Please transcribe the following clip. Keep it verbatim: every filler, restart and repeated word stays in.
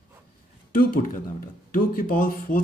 To put करना बेटा, to की पावर फोर।